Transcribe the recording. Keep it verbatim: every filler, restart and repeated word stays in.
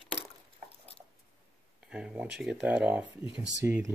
And once you get that off, you can see the